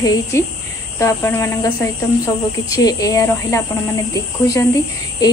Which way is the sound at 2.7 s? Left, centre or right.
Centre.